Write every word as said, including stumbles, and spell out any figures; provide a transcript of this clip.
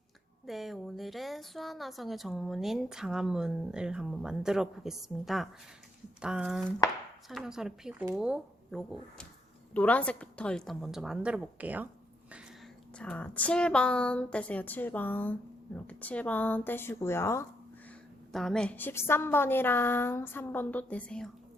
네, 오늘은 수원화성의 정문인 장안문을 한번 만들어 보겠습니다. 일단 설명서를 피고 요거 노란색부터 일단 먼저 만들어 볼게요. 자, 칠 번 떼세요. 칠 번. 이렇게 칠 번 떼시고요. 그 다음에 십삼 번이랑 삼 번도 떼세요.